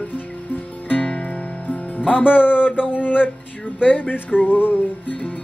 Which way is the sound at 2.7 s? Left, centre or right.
Right.